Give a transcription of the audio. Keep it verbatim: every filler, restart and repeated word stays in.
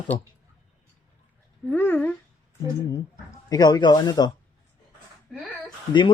To? Mm. Mm. Ikaw, ikaw, ano to? Hindi mo.